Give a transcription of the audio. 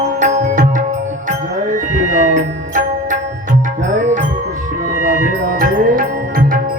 Jai Shriram, Jai Shrikrishna, Radhe Radhe.